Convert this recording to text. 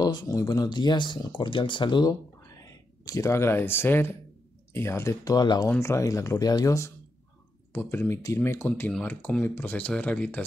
Muy buenos días, un cordial saludo. Quiero agradecer y darle toda la honra y la gloria a Dios por permitirme continuar con mi proceso de rehabilitación.